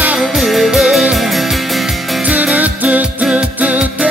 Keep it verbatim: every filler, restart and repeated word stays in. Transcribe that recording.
River.